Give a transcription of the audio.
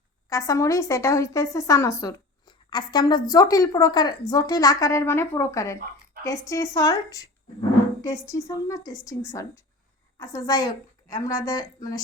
কাঁচামরিচ, এটা হইতেছে চানাচুর। আজকে আমরা জটিল প্রকার, জটিল আকারের মানে প্রকারের tasty salt, tasty salt না টেস্টিং সল্ট, আচ্ছা যাই হোক, আমাদের মানে।